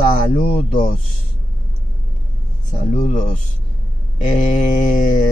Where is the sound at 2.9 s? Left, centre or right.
Left.